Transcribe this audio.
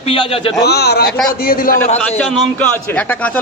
পেঁয়াজ আছে, ধরুন। রাজুদা দিয়ে দিল আমার হাতে। একটা কাঁচা লঙ্কা আছে। একটা কাঁচা।